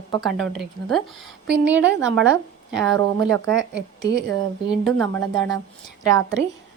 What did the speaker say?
ഇപ്പോൾ കണ്ടുകൊണ്ടിരിക്കുന്നത്. പിന്നീട് നമ്മൾ റൂമിലൊക്കെ എത്തി. വീണ്ടും നമ്മളെന്താണ് രാത്രി.